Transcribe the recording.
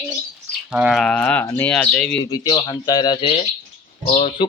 હા, અને આ જયવીર કેવો હંતાઈ રહ્યા છે. શું?